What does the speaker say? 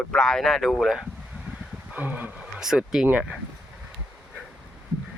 ปลายน่าดูเลย สุดจริงอ่ะ